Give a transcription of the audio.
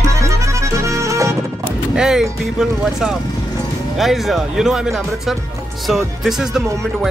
Hey people, what's up? Guys, you know I'm in Amritsar. So this is the moment when